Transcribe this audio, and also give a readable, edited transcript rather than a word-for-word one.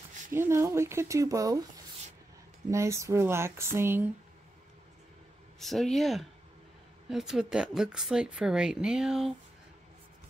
You know, we could do both. Nice, relaxing. So yeah, that's what that looks like for right now.